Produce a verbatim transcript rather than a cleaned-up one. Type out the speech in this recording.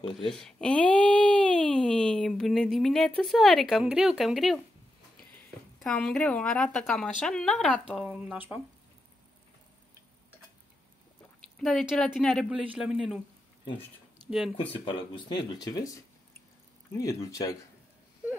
Vezi? Ei, bună dimineața, soare, cam greu, cam greu. Cam greu, arată cam așa, n-arată nașpa. Dar de ce la tine are bule și la mine nu? Nu știu. Gen. Cum se pare la gust? Nu e dulce, vezi? Nu e dulceag.